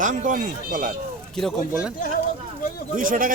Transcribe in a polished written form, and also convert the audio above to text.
দাম কম কলার। কিরকম বলেন? 200 টাকা।